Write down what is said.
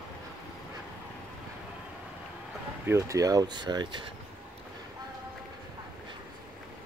Beauty outside.